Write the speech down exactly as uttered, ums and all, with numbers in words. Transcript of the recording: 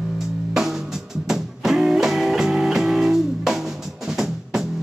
(no speech)